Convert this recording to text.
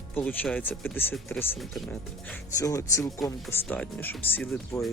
Получається 53 см. Цього цілком достатньо, щоб сіли двоє.